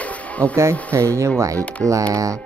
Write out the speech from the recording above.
Ok, thì như vậy là.